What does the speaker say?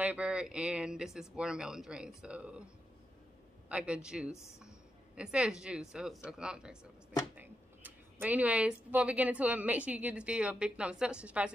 Flavor, and this is watermelon drink, so like a juice. It says juice, so because I don't drink soda, anything. But anyways, before we get into it, make sure you give this video a big thumbs up, subscribe to